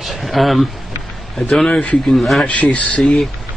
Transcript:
I don't know if you can actually see.